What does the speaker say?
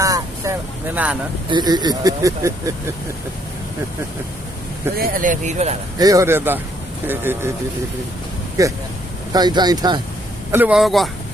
ဆက်မြန်မာနော်။ အေးအေးအေး။ ဦးဇင်းအလည်ခရီးထွက်လာတာ။ အေးဟုတ်တယ်သား။အေးအေးအေးအေးကဲထိုင်ထိုင်ထိုင်အဲ့လိုပါပဲကွာ။